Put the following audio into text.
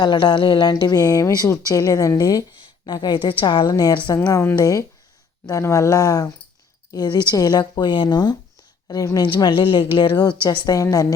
వెళ్ళడాలు ఇలాంటివి ఏమీ షూట్ చేయలేదండి. నాకైతే చాలా నీరసంగా ఉంది, దానివల్ల ఏది చేయలేకపోయాను. రేపు నుంచి మళ్ళీ రెగ్యులర్గా వచ్చేస్తాయండి అన్నీ.